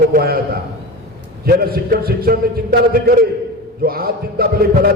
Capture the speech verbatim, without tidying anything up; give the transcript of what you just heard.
લોકો આવ્યા હતા, જેને શિક્ષણ શિક્ષણની ચિંતા નથી કરી. જો આ ચિંતા પેલી પહેલા.